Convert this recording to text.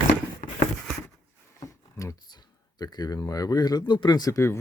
От такий він має вигляд. Ну, в принципі,